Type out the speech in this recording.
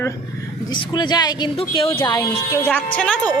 স্কুলে যায় কিন্তু কেউ যায়নি, কেউ যাচ্ছে না তো।